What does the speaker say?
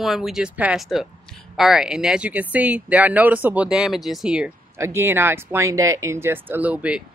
One we just passed up. All right, and as you can see, there are noticeable damages here. Again, I'll explain that in just a little bit.